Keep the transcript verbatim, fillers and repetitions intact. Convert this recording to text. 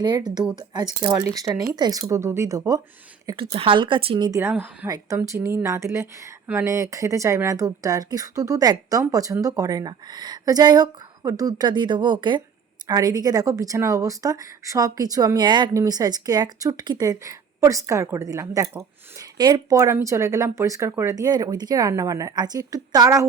দুধ, আজকে হরলিক্সটা নেই, তাই শুধু দুধই দেবো। একটু হালকা চিনি দিলাম, একদম চিনি না দিলে মানে খেতে চাইবে না দুধটা আর কি, শুধু দুধ একদম পছন্দ করে না। তো যাই হোক, ও দুধটা দিয়ে দেবো ওকে। আর এদিকে দেখো বিছানার অবস্থা, সব কিছু আমি এক নিমিষে আজকে এক চুটকিতে পরিষ্কার করে দিলাম দেখো। এরপর আমি চলে গেলাম পরিষ্কার করে দিয়ে ওইদিকে রান্না বান্না। আজকে একটু তাড়াহুড়ো।